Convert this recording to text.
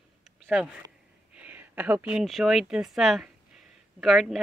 So, I hope you enjoyed this garden.